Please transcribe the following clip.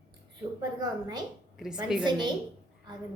సూపర్గా ఉన్నాయి. క్రిస్పీగా ఉన్నాయి. ఆగండి.